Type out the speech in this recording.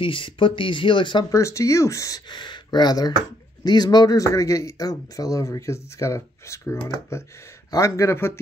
Put these Helix Humpers to use, rather. These motors are going to get, oh, fell over because it's got a screw on it, but I'm going to put